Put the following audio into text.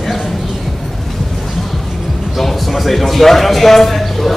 Don't somebody say don't start no stuff?